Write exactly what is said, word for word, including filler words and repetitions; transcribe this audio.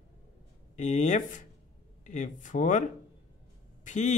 F, F for fish.